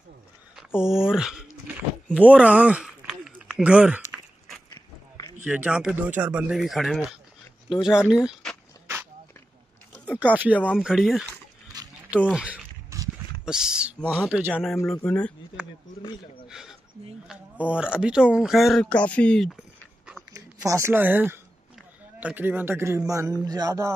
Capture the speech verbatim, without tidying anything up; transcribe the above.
और वो रहा घर, ये जहाँ पे दो चार बंदे भी खड़े हैं, दो चार नहीं है, काफ़ी आवाम खड़ी है। तो बस वहाँ पे जाना है हम लोगों ने। और अभी तो खैर काफ़ी फासला है, तकरीबन तकरीबन ज़्यादा।